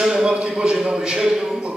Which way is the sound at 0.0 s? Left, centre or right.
Centre.